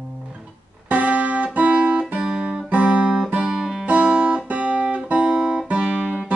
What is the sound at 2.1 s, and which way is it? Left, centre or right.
Guitar, centre.